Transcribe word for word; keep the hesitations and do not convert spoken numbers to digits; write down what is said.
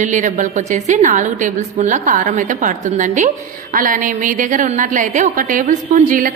వెల్లుల్లి రెబ్బలకు వచ్చేసి నాలుగు టేబుల్ స్పూన్ల కారం అయితే పడుతుందండి. అలానే మీ దగ్గర ఉన్నట్లయితే ఒక టేబుల్ స్పూన్ జీలకర్ర.